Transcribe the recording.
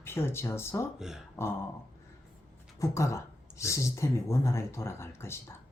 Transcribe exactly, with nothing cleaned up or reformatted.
펴져서 예. 어, 국가가 시스템이 원활하게 돌아갈 것이다.